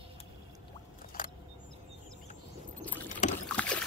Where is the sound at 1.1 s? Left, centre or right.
Left.